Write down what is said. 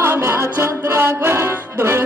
Mea cea dragă, dor.